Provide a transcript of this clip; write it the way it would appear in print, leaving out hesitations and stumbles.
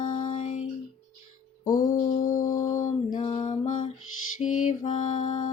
Om Namah Shivaya.